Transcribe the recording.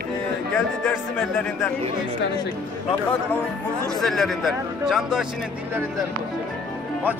Geldi Dersim ellerinden, Akar Munzur sellerinden, Candaşi'nin dillerinden.